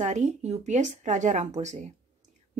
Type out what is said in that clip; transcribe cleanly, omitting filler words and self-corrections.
UPS Rajarampur से।